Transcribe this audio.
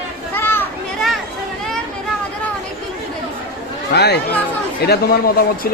তারা মেয়েরা, সরকারের মেয়েরা আমাদের অনেক দিন। তাই এটা তোমার মতামত ছিল।